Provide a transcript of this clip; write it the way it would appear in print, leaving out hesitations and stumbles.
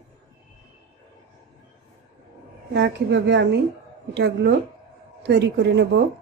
একইভাবে আমি পিঠাগুলো তৈরি করে নেব।